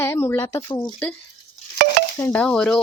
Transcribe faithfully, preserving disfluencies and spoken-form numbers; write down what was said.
മുള്ളാത്ത fruit കണ്ടോ ഓരോ.